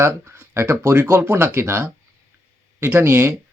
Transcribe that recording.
একটা পরিকল্পনা কিনা, এটা নিয়ে।